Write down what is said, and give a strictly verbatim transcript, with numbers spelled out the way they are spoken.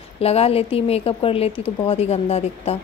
लगा लेती, मेकअप कर लेती तो बहुत ही गंदा दिखता।